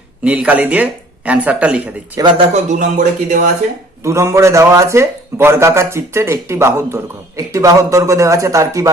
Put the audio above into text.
নীল কালি দিয়ে অ্যান্সারটা লিখে দিচ্ছি। এবার দেখো 2 নম্বরে কি দেওয়া আছে। 2 নম্বরে দেওয়া আছে বর্গাকার চিত্রের একটি বাহুর দৈর্ঘ্য। একটি বাহুর দৈর্ঘ্য দেওয়া আছে, তার কি?